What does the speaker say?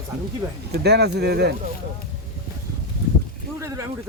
তো দেন আছে, দিয়ে দেন।